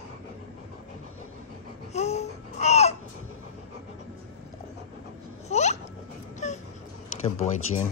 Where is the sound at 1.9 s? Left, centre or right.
Left.